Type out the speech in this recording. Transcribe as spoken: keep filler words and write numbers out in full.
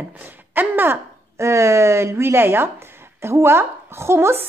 أما الولاية هو خمس.